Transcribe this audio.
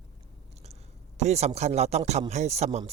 ที่สำคัญเราต้องทำให้สม่ำ